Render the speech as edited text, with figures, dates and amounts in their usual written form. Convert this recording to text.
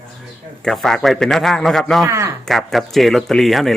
ก็ฝากไว้เป็นแนวทางเนาะครับเนาะ ค่ะ กับเจลอตเตอรี่เท่านี้